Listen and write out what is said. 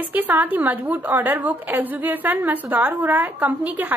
इसके साथ ही मजबूत order book, execution में सुधार हो रहा है। कंपनी के।